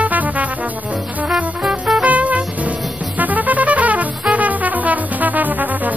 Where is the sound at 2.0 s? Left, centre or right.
Right.